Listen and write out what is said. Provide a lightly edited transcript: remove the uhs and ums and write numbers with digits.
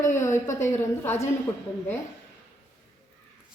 25ರಂದು ರಾಜೀನಾಮೆ ಕೊಟ್ಟು ಬಂದೆ.